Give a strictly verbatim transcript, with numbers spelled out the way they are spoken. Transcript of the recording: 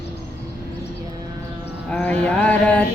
આરતી.